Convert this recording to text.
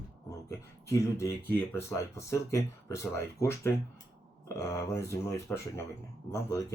Руки. Ті люди, які присилають посилки, присилають кошти, вони зі мною з першого дня війни. Вам велике.